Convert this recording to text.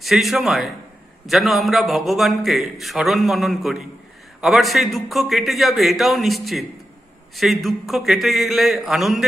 সেই সময় যেন আমরা ভগবানকে স্মরণ মনন করি। আবার সেই দুঃখ কেটে যাবে, এটাও নিশ্চিত। সেই দুঃখ কেটে গেলে আনন্দের।